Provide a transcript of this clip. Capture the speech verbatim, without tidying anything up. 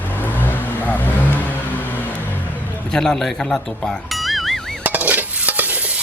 ราด ไม่ใช่ราดเลยครับราดตัวปลา